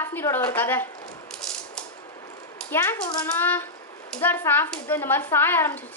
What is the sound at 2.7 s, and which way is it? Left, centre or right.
A child's voice, centre.